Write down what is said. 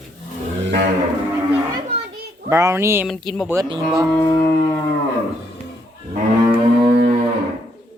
บราวนี่มันกินบ่เบิดนี่เห็นบ่